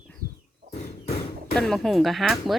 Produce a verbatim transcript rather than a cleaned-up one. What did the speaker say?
ต้นมะฮุ่งก็ฮักเบิด.